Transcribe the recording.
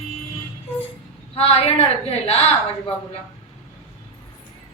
हा, येणार आहेत घ्यायला माझ्या बाबूला.